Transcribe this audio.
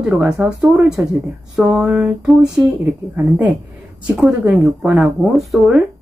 들어가서 솔을 쳐줘야 돼요. 솔, 토, 시 이렇게 가는데 G 코드 그림 6번하고 솔,